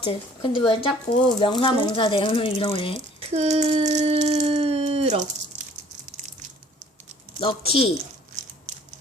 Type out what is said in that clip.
근데 왜 자꾸 명사, 명사, 대명 이러네. 트럭. 럭키.